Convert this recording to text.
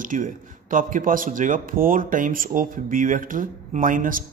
है, तो आपके पास हो जाएगा 4 times of B vector minus।